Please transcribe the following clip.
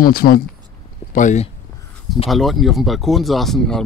Wir uns mal bei so ein paar Leuten, die auf dem Balkon saßen, gerade.